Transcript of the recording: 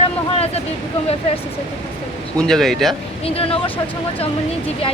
Maharaja Bir Bikram Welfare Society. কোন জায়গায় এটা? Indranagar Satsanga Chowmuhani GB.